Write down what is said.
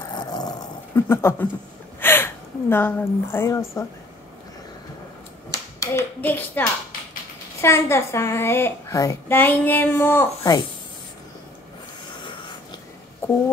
なんだよそれ。できた。サンタさんへ。はい。来年も。はい。